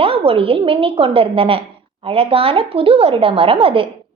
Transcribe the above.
ஒளியில் மின்னிக் கொண்டிருந்தன. அழகான புது வருட மரம் அது.